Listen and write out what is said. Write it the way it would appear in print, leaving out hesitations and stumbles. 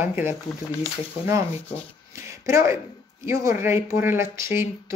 Anche dal punto di vista economico. Però io vorrei porre l'accento.